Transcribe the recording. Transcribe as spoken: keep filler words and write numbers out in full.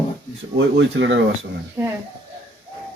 ওই ওই ছেলেটার বাবার সঙ্গে? হ্যাঁ।